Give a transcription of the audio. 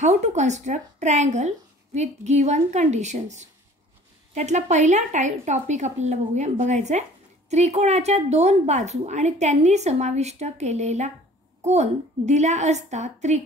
How to construct triangle with given conditions. त्यातला पहिला topic आपल्याला बघायचा आहे. त्रिकोणाच्या दोन बाजू आणि त्यांनी समाविष्ट केलेला कोन दिला असता.